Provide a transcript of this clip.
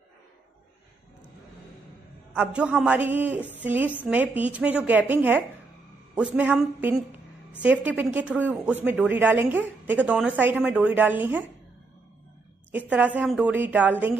अब जो हमारी स्लीव्स में बीच में जो गैपिंग है उसमें हम pin, safety pin के थ्रू उसमें डोरी डालेंगे। देखो दोनों साइड हमें डोरी डालनी है। इस तरह से हम डोरी डाल देंगे।